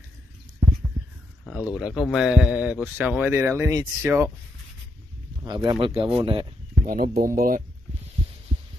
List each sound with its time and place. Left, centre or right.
0.6 s a sound: centre
1.4 s speech: centre
5.7 s speech: centre
6.9 s speech: right